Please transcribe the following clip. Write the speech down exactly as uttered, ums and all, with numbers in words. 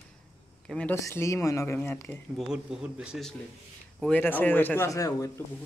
কেমেৰাটো শ্লিম হয় ন কেমেৰাতকৈ? বহুত বহুত বেছি শ্লিম। ৱেইট আছে। ৱেইটটো আছে, ৱেইটটো বহুত।